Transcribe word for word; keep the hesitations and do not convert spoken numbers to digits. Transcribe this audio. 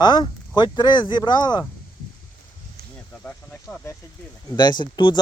А? Хоч три зібрала? Ні, та так що знайшла, десять білих. Десять. Тут.